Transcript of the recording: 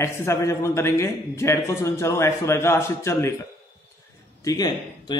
X के सापेक्ष अवकलन करेंगे, जेड को स्वतंत्र चर और एक्स वाई का आश्रित चर लेकर, ठीक है। तो।